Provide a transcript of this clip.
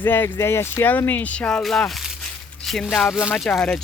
Güzel güzel yaşayalım inşallah. Şimdi ablama çağıracağım.